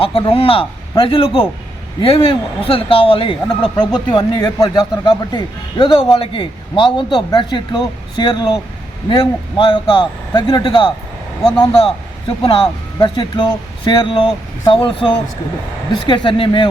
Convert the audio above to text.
అక్కడ ఉన్న ప్రజలకు ఏమేమి వసతులు కావాలి అన్నప్పుడు ప్రభుత్వం అన్ని ఏర్పాటు చేస్తారు. కాబట్టి ఏదో వాళ్ళకి మా వంతు బెడ్షీట్లు, చీరలు మేము మా యొక్క తగ్గినట్టుగా 100 100 చొప్పున బెడ్షీట్లు, చీరలు, టవల్స్, బిస్కెట్స్ అన్నీ మేము.